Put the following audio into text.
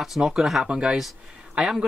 That's not going to happen, guys. I am going